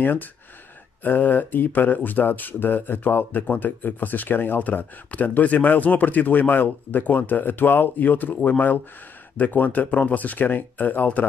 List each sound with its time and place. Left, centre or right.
0.0 s speech: left